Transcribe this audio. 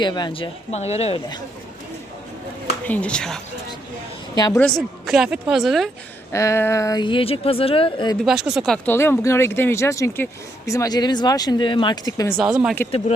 Bence. Bana göre öyle. İnce çoraplar. Yani burası kıyafet pazarı, yiyecek pazarı bir başka sokakta oluyor ama bugün oraya gidemeyeceğiz çünkü bizim acelemiz var. Şimdi markete gitmemiz lazım. Markette burası.